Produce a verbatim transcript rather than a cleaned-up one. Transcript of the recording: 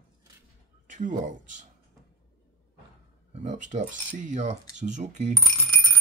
Two outs. And up steps Seiya Suzuki.